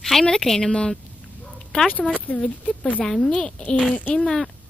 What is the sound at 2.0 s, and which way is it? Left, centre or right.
Speech, left.